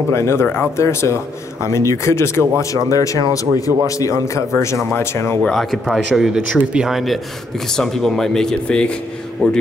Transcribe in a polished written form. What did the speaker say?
But I know they're out there, so I mean, you could just go watch it on their channels, or you could watch the uncut version on my channel where I could probably show you the truth behind it, because some people might make it fake or do.